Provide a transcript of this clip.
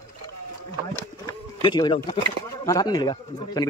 के छियै? अहाँके हाथ नहि हिलैया। कनि।